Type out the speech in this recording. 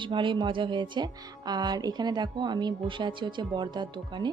ভালোই মজা হয়েছে। আর এখানে দেখো আমি বসে আছি হচ্ছে বর্দার দোকানে।